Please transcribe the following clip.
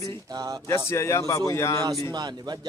Just yayamba buyambi. Bajja.